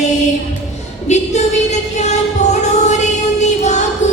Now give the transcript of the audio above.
വിത്തു വിതയ്ക്കാൻ പോണോരെയും നീ വാക്കു.